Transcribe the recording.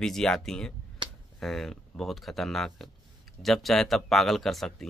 जी आती हैं, बहुत खतरनाक है, जब चाहे तब पागल कर सकती।